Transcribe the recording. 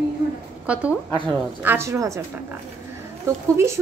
কত? 18,000। 18,000 টাকা। তো খুবই।